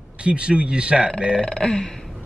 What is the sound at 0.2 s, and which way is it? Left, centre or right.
Speech, right.